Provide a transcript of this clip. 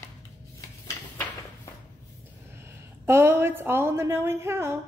Oh, it's all in the knowing how.